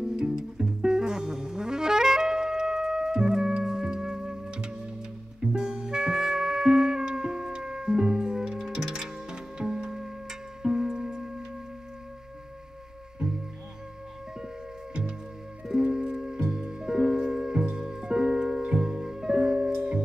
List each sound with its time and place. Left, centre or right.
0.0 s music: centre
13.2 s music: centre
15.6 s music: centre